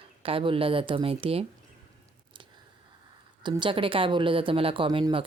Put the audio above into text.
काय बोललं जातं माहिती आहे? तुमच्याकडे काय बोललं जातं मला कॉमेंट.